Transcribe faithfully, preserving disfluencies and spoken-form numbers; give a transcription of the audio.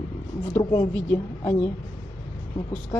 В другом виде они выпускаются.